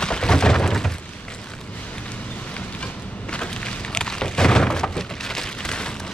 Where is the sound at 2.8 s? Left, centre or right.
Left.